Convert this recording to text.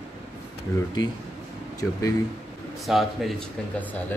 रोटी चोपी हुई, साथ में जी चिकन का सैलड।